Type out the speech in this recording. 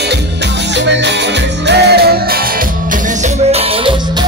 Sube el colesterol, que me sube el colesterol.